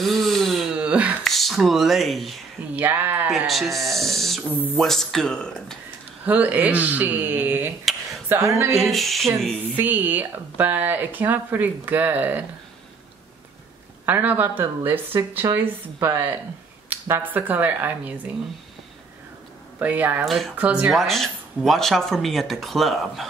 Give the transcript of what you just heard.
Ooh. Slay. Yes. Bitches, what's good? Who is she? So I don't know if you guys can see, but it came out pretty good. I don't know about the lipstick choice, but that's the color I'm using. But yeah, look, close your eyes. Watch out for me at the club.